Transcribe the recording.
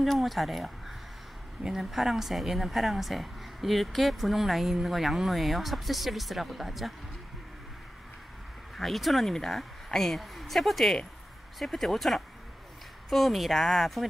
품종을 잘해요. 얘는 파랑새, 얘는 파랑새. 이렇게 분홍 라인 있는 건 양로예요. substillis라고도 하죠. 다 2,000원입니다. 아니, 세 포트에 5,000원. 푸미라.